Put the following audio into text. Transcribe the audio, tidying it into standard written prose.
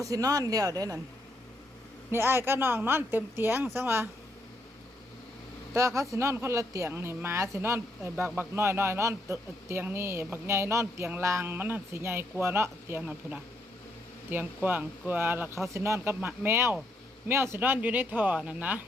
สินอนแล้วเด้อนั่น นี่อ้ายกับน้องนอนเต็มเตียงซังว่า แต่ว่าเขาสินอนคนละเตียงนี่หมาสินอนบักน้อยน้อยนอนเตียงนี่บักใหญ่นอนเตียงล่างมันสิใหญ่กว่าเนาะเตียงนั่นพุ่นน่ะ เตียงกว้างกว่าแล้วเขาสินอนกับหมาแมว แมวสินอนอยู่ในท่อนั่นนะ